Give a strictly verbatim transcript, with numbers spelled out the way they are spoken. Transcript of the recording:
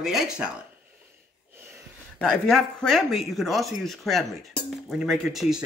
The egg salad. Now, if you have crab meat, you can also use crab meat when you make your tea.